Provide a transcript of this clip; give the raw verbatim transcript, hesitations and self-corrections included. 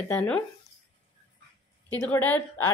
పెడతాను. ఇది కూడా.